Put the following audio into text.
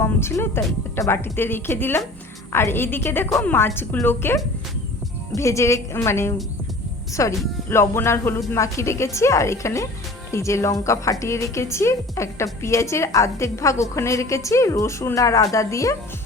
কম ছিল, তাই একটা বাটিতে রেখে দিলাম। আর এইদিকে দেখো মাছগুলোকে ভেজে মানে সরি লবণ আর হলুদ মাখিয়ে রেখেছি। আর এখানে এই যে লঙ্কা ফাটিয়ে রেখেছি, একটা পেঁয়াজের অর্ধেক ভাগ ওখানে রেখেছি, রসুন আর আদা দিয়ে।